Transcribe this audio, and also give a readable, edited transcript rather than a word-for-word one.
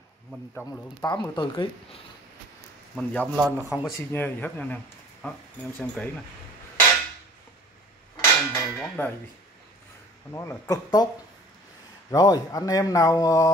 Mình trọng lượng 84 kg. Mình dậm lên là không có xi nhê gì hết nha anh em. Đó, anh em xem kỹ này. Không hề vấn đề gì. Nó nói là cực tốt. Rồi, anh em nào.